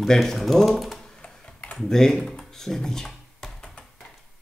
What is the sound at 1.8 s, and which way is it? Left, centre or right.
Speech, centre.